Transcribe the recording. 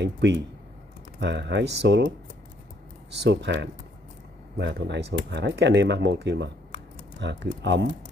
2បាទហើយស៊ុលផាតបាទទង់ដែងស៊ុលផាតហើយគណនាម៉ាស់ម៉ូលេគុលមកបាទគឺ M។